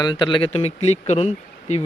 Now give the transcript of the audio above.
नंतर लगेच तुम्ही क्लिक करून ती.